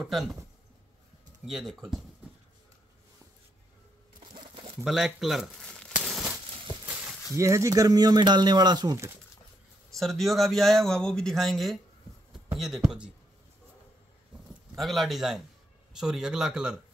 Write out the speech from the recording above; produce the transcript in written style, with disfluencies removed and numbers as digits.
Cotton, ये देखो जी black colour, ये है जी गर्मियों में डालने वाला सूट। सर्दियों का भी आया हुआ वो भी दिखाएंगे। ये देखो जी अगला डिजाइन, सॉरी अगला कलर।